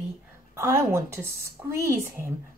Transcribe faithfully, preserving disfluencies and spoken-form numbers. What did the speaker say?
I want to squeeze him.